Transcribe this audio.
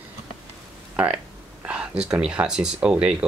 Alright, this is gonna be hard since, oh, there you go.